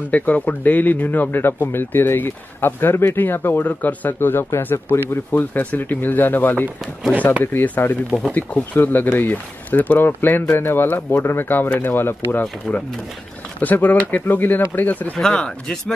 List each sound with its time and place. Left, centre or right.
0.1 s speech: left
12.7 s speech: centre
13.6 s speech: left
15.1 s speech: centre